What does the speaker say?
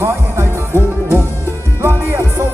อยในคู่ ล้อเลียกส่ง